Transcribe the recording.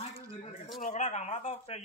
রগড়া আমরা তো।